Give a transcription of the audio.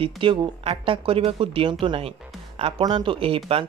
ଦ୍ୱିତୀୟକୁ attack କରିବାକୁ ଦିଅନ୍ତୁ ନାହିଁ। ଆପଣାନ୍ତୁ ଏହି 5।